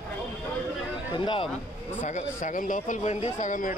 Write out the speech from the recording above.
కింద సగం లోపల పోయింది, సగం.